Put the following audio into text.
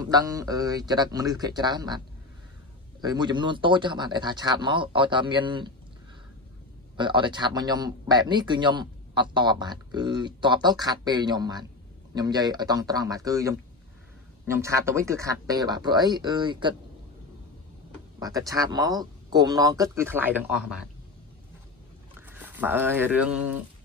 ដឹងចរិតមនុស្សភាគច្រើនបាទហើយមួយចំនួនតូចចុះបាទដែលថា chat មកឲ្យតែមានឲ្យតែ chat មកខ្ញុំបែបនេះគឺខ្ញុំអត់តបបាទគឺតបទៅខាត់ពេលខ្ញុំបាទខ្ញុំនិយាយឲ្យត្រង់ត្រង់បាទគឺខ្ញុំ chat ទៅវិញគឺខាត់ពេលបាទព្រោះអីអើយគិតបាទគិត chat មកគោលបំណងគិតគឺថ្លៃទាំងអស់បាទបាទអើយរឿង។